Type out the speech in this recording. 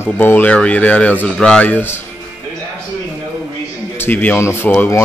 Bowl area there. There's the dryers. TV on the floor.